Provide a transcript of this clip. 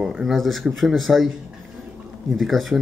En las descripciones hay indicaciones.